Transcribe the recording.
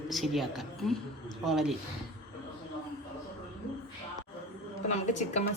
ശരിയാക്കാം. ഓവലിൽ. അപ്പോൾ നമുക്ക് ചിക്കൻ.